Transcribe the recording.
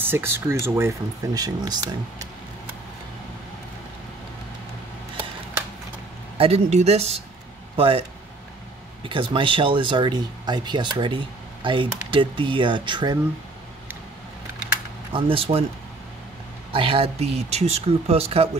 6 screws away from finishing this thing. I didn't do this, but because my shell is already IPS ready, I did the trim on this one. I had the 2 screw posts cut,